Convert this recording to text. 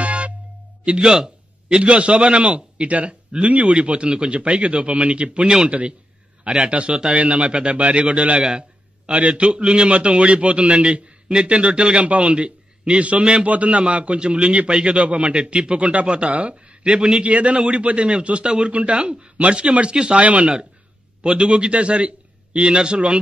ఇదిగో ఇదిగో శోభనమో ఇటరా, లుంగి ఊడిపోతుంది, కొంచెం పైకి దూపమనికి పుణ్యం ఉంటది. అరే అట్టా సోతావేందమ్మా పెద్ద భారీ గొడ్డులాగా. అరే తూ, లుంగి మొత్తం ఊడిపోతుందండి, నెత్తిన రొట్టెలు గంప ఉంది, నీ సొమ్మేం పోతుందమ్మా, కొంచెం లుంగి పైకి దూపమంటే తిప్పుకుంటా పోతా. రేపు నీకు ఏదైనా ఊడిపోతే మేము చూస్తా ఊరుకుంటాం, మర్చికి మర్చికి సాయం అన్నారు. పొద్దుగుక్కితే సరి ఈ నర్సులు.